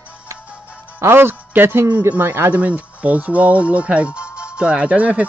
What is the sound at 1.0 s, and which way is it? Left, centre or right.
Speech, right.